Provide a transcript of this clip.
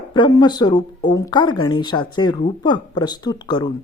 ब्रह्मस्वरूप ओंकार गणेशाचे रूपक प्रस्तुत करून.